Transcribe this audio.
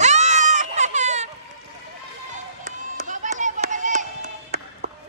Babalik, babalik.